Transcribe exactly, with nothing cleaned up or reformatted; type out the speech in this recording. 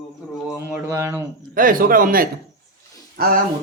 રોવા મળવાનું. એ છોકરા અમને તો આ આ.